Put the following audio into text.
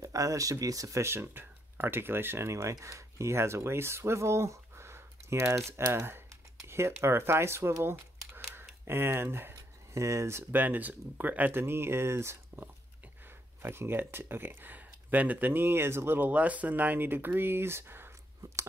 That should be sufficient articulation anyway. He has a waist swivel. He has a hip or a thigh swivel, and his bend is at the knee is, well, if I can get to, okay, bend at the knee is a little less than 90 degrees.